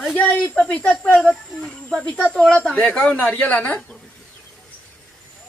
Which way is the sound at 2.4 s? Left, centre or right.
Left.